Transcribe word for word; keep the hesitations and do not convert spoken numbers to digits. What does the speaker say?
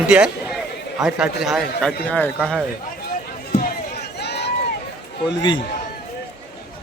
आहे आहे काहीतरी आहे, काहीतरी आहे, काय आहे? कोलवी.